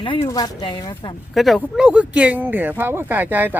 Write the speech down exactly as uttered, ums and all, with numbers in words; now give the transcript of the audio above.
แล้วอยู่วัดใดว่าซั่น เขาเจ้าเราคือเก่งแท้พระว่ากล้าจ่าย